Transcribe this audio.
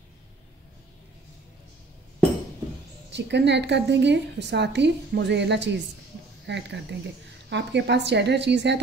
Chicken add कर देंगे और साथ ही मोज़रेला चीज़ ऐड कर देंगे। आपके पास चेडर चीज़ है तो।